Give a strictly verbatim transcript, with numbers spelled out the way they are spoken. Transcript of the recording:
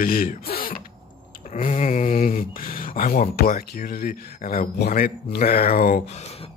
Mm, I want black unity and I want it now.